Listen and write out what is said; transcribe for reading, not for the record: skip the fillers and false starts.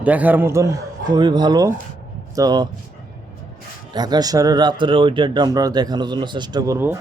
দেখার মতন খুবই ভালো। তো ঢাকা শহরের রাতের ওইটা আমরা দেখানোর জন্য চেষ্টা করব।